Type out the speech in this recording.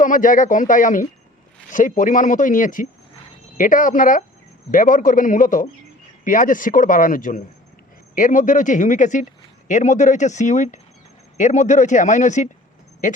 আমার জায়গা কম, তাই আমি সেই পরিমাণ মতোই নিয়েছি। এটা আপনারা ব্যবহার করবেন মূলত পেঁয়াজের শিকড় বাড়ানোর জন্য। এর মধ্যে রয়েছে হিউমিক অ্যাসিড, এর মধ্যে রয়েছে সিউইড, এর মধ্যে রয়েছে অ্যামাইনো অ্যাসিড।